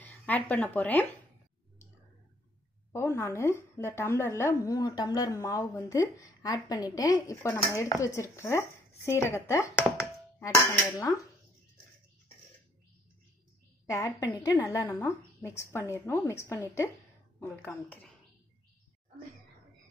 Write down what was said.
Add பண்ண போகிறேன். இப்போது நான் இந்த டம்ளரில் 3 டம்ளர் மாவு வந்து ஆட் பண்ணிட்டேன். இப்போ நம்ம எடுத்து வச்சுருக்கிற சீரகத்தை ஆட் பண்ணிடலாம். இப்போ ஆட் பண்ணிவிட்டு நல்லா நம்ம மிக்ஸ் பண்ணிடணும். மிக்ஸ் பண்ணிவிட்டு உங்களுக்கு காமிக்கிறேன்.